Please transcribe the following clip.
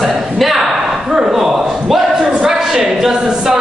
Now, what direction does the sun